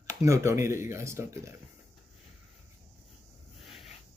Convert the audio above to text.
No, don't eat it, you guys. Don't do that.